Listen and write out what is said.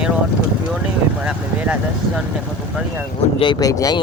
મેળો અડધો થયો નહીં હોય, પણ આપણે વહેલા દર્શન ને બધું કરી આવી. હું જયભાઈ જઈએ.